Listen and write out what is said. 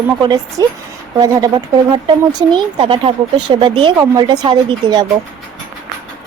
করে এসেছি। এবার ঝটাপট করে ঘরটা মুছে নিই, তারপর ঠাকুরকে সেবা দিয়ে কম্বলটা ছাদে দিতে যাব।